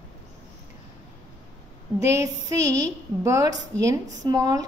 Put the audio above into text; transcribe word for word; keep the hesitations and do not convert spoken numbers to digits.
They see birds in small.